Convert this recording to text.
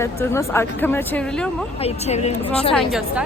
Evet, dur, nasıl arka kamera çevriliyor mu? Hayır, çevirelim. O zaman sen göster.